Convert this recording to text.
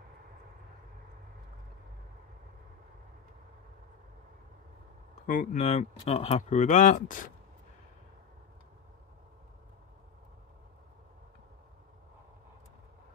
Oh no, not happy with that.